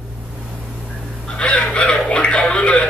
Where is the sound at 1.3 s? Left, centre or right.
Left.